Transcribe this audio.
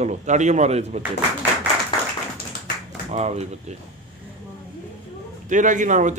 چلو، تاڑیاں مارو اس بچے نوں۔ آ وی بچے، تیرا کی نام ہے؟